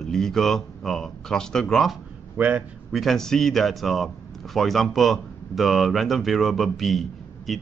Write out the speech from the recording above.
Leager cluster graph, where we can see that, for example, the random variable B, it